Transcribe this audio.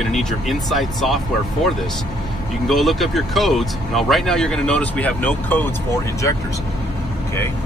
Going to need your INSITE software for this. You can go look up your codes. Now, right now you're going to notice we have no codes for injectors. Okay.